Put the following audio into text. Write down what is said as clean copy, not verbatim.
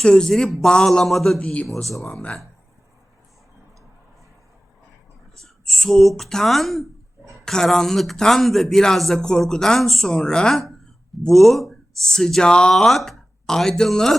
Sözleri bağlamada diyeyim o zaman ben. Soğuktan, karanlıktan ve biraz da korkudan sonra bu sıcak, aydınlık.